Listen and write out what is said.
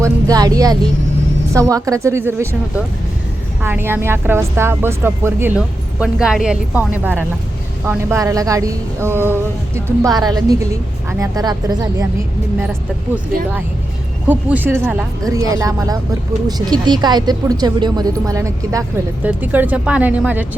पण गाडी आली. 11:15चं रिझर्वेशन होतं आणि आम्ही 11 वाजता बस स्टॉपवर गेलो, पण गाडी आली 11:45ला. 11:45ला गाडी तिथून 12ला निघाली आणि आता रात्र झाली, आम्ही निम्म्या रस्त्यात पोहोचलेलो आहे. खूप उशीर झाला घरी यायला आम्हाला, भरपूर उशीर. किती काय ते पुढच्या व्हिडिओमध्ये तुम्हाला नक्की दाखवेल. तर तिकडच्या पाण्याने माझ्या.